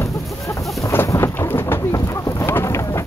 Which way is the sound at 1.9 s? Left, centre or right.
Left.